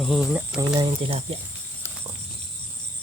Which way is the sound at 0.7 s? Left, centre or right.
Centre.